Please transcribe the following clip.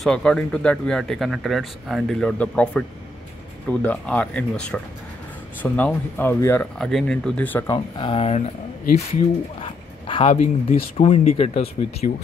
So according to that, we have taken a trades and delivered the profit to the our investor. So now we are again into this account, and if you having these two indicators with you,